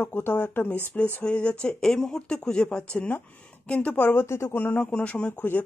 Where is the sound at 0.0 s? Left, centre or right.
Left.